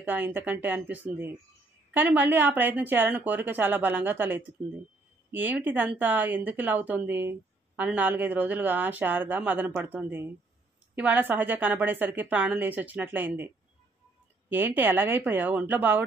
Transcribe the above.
ఇంతకంటే అనిపిస్తుంది. కానీ మళ్ళీ ఆ ప్రయత్నం చేయాలని కోరిక చాలా బలంగా తలెత్తుతుంది. ఏమిటిదంతా, ఎందుకు ఇలా అవుతుంది అని 4-5 రోజులుగా శారద మదన పడుతుంది. ఇవాళ సహజ కనపడేసరికి ప్రాణం లేచి వచ్చినట్లయింది. ఏంటి ఎలాగైపోయావు, ఒంట్లో బాగో?